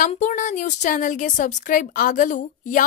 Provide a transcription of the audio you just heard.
ಸಂಪೂರ್ಣ ನ್ಯೂಸ್ ಚಾನೆಲ್ಗೆ ಸಬ್ಸ್ಕ್ರೈಬ್ ಆಗಲು.